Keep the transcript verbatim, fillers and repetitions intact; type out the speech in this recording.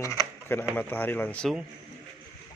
Kena matahari langsung.